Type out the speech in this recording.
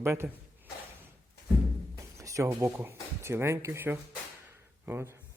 Робити. З цього боку ціленьке все. От.